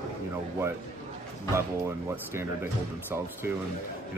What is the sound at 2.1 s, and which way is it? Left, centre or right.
Speech, centre.